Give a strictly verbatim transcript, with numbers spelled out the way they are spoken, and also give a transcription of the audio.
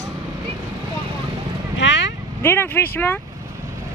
Ha? Di ng fish mo?